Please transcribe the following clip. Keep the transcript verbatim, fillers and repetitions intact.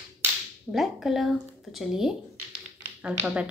Black colour. तो चलिए alphabet.